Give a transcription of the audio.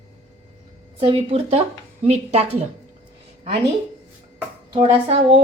चवीपुरतं मीठ टाकलं आणि थोडासा.